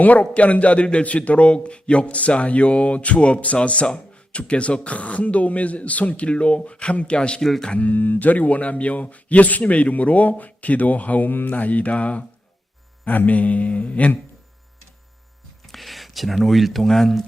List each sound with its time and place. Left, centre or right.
0.0 s speech: left
7.8 s speech: left
15.6 s speech: centre